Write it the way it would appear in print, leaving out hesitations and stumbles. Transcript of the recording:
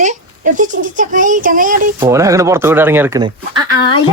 എടുത്ത് ചിന്തിച്ച ചങ്ങായി. ഓനങ്ങനെ പുറത്തു കൂടെ ഇറങ്ങി ഇറക്കണേ.